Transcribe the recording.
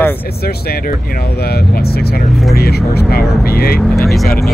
It's their standard, you know, the what 640-ish horsepower V8, and then you've got another.